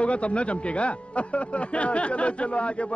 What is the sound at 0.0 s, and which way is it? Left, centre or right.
Speech, left.